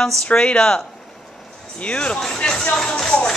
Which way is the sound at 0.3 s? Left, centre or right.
Left.